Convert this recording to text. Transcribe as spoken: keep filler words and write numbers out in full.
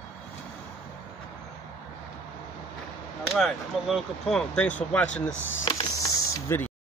All right, I'm Alone Capone. Thanks for watching this video.